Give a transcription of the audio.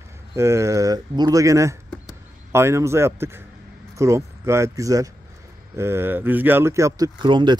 Burada gene aynamıza yaptık. Krom gayet güzel. Rüzgarlık yaptık. Krom detay.